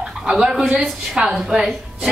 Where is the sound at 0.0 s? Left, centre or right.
Centre.